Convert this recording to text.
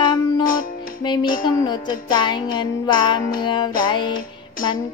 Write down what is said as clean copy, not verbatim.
ำหนด ไม่มีกำหนดจะจ่ายเงินว่าเมื่อไร มัน